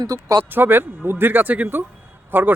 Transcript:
কিন্তু কচ্ছপের বুদ্ধির কাছে কিন্তু খরগোশ।